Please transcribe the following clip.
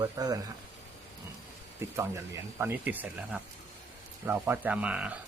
เวอร์เตอร์นะฮะ ติดกล่องหยอดเหรียญตอนนี้ติดเสร็จแล้วครับ เราก็จะมา